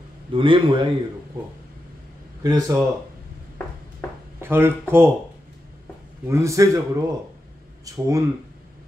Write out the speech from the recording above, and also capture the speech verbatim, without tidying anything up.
눈의 모양이 그렇고, 그래서 결코 운세적으로 좋은.